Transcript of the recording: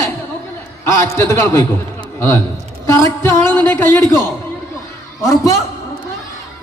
ആ അറ്റത്ത് പോയിക്കോ, അതല്ല. കറക്റ്റ് ആണെന്നുണ്ടെങ്കിൽ കൈയടിക്കോ? ഉറപ്പ്?